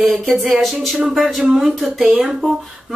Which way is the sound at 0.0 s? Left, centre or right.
Centre.